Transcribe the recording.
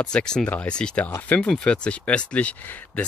36 der A45 östlich des